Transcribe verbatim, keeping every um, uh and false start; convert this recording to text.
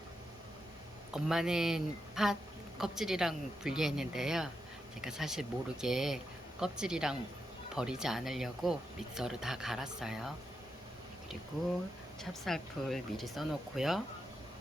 엄마는 팥 껍질이랑 분리했는데요. 제가 사실 모르게 껍질이랑 버리지 않으려고 믹서로 다 갈았어요. 그리고 찹쌀풀 미리 써놓고요.